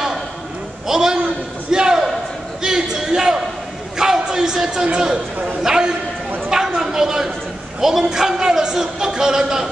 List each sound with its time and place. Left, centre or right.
0.8 s a man's voice: centre
1.7 s a sound: centre
4.0 s music: centre
4.9 s a man's voice: centre
6.5 s a sound: centre
7.8 s a man's voice: centre